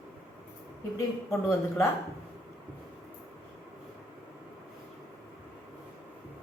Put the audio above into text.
இப்படி கொண்டு வந்துக்கலாம்.